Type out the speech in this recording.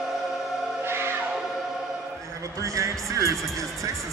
They have a 3-game series against Texas.